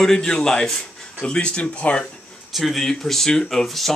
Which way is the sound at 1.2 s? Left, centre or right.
Left.